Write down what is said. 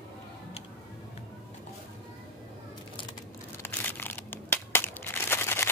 (no speech)